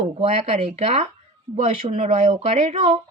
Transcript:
গয়াকারে গা, বয়শূন্য রয় ওকারে রো।